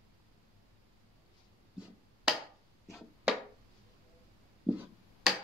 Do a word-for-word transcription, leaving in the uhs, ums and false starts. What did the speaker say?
(no speech)